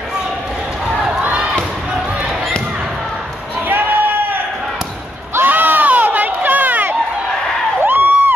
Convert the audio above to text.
Oh my God!